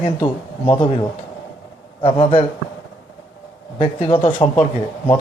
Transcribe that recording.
কিন্তু মতবিরোধ, আপনাদের ব্যক্তিগত সম্পর্কে।